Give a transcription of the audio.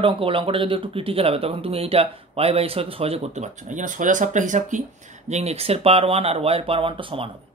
অঙ্ক বলে অঙ্কটা যদি একটু ক্রিটিক্যাল হবে, তখন তুমি এইটা Y by x হয়তো সহজে করতে পারছো না। এই জন্য সোজা সাপটা হিসাব কি, যে এক্সের পাওয়ার ওয়ান আর ওয়াইয়ের পাওয়ার ওয়ানটা সমান হবে।